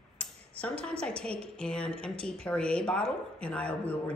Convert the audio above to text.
Sometimes I take an empty Perrier bottle and I will